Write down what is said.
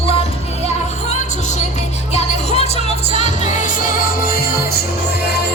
Я хочу жити, я не хочу мовчати.